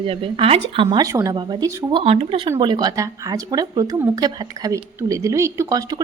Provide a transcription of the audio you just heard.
যাবে। আজ আমার সোনা বাবাদের শুভ অন্নপ্রাশন বলে কথা। আজ ওরা প্রথম মুখে ভাত খাবে। তুলে দিল একটু কষ্ট করে।